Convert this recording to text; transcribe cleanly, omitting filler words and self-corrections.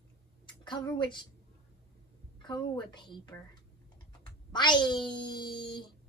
Cover with paper. Bye.